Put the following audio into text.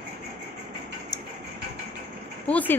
பூசி.